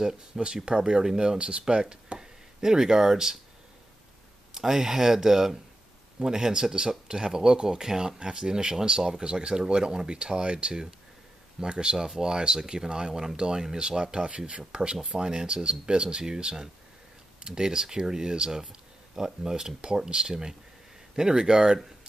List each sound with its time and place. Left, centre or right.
0.3 s speech: centre
0.7 s speech: right
4.6 s speech: centre; by 14.6 s right
14.7 s speech: right